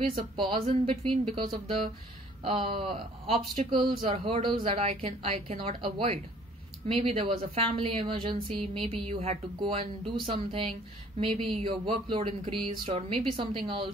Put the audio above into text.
A pause in between because of the obstacles or hurdles that I cannot avoid. Maybe there was a family emergency, maybe you had to go and do something, maybe your workload increased, or maybe something else.